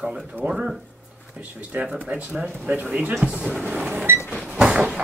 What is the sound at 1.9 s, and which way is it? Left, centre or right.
Speech, right.